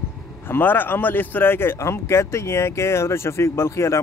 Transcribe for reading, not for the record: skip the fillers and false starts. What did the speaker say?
हमारा अमल इस तरह है कि हम कहते ही हैं कि हज़रत शफ़ीक बल्खी।